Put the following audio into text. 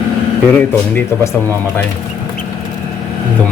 Pero ito, hindi ito basta mamamatay. Ito.